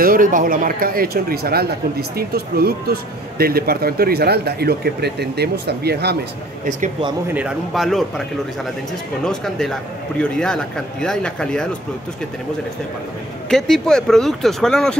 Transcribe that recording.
Bajo la marca Hecho en Risaralda, con distintos productos del departamento de Risaralda, y lo que pretendemos también, James, es que podamos generar un valor para que los risaraldenses conozcan de la prioridad, la cantidad y la calidad de los productos que tenemos en este departamento. ¿Qué tipo de productos? ¿Cuáles son los